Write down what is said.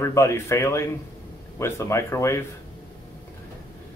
Everybody failing with the microwave.